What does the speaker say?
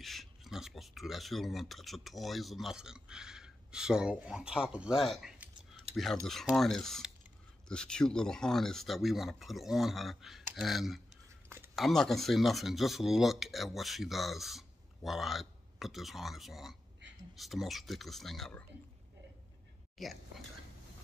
She's not supposed to do that. She doesn't want to touch her toys or nothing. So on top of that, we have this harness, this cute little harness that we want to put on her. And I'm not going to say nothing. Just look at what she does while I put this harness on. It's the most ridiculous thing ever. Yeah. Okay.